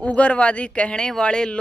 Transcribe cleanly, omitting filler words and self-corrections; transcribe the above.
उग्रवादी कहने वाले।